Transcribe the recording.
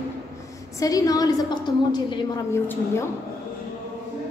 سالينا les appartements ديال العمارة 108.